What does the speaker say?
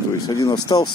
То есть один остался.